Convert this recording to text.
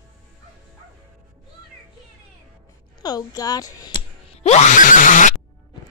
Oh God.